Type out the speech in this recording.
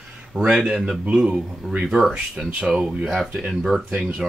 red and the blue reversed, and so you have to invert things.